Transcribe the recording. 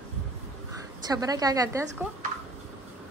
छबरा क्या कहते हैं इसको?